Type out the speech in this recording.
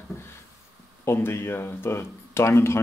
On the diamond.